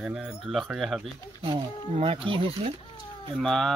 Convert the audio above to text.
দোলাখৰীয়া হাবি। মা কি হৈছিলে? এই মা।